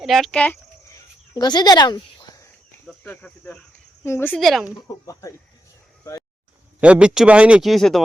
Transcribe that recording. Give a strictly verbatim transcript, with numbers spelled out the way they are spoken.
রটকা গসি দিলাম, গসি দিলাম। এ বিচ্ছু বাহিনী, কি হয়েছে তোমার?